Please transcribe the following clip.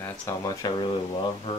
That's how much I really love her.